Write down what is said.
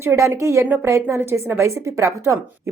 చేయడానికి ఎన్నో ప్రయత్నాలు చేసిన వైసీపీ ప్రభుత్వం.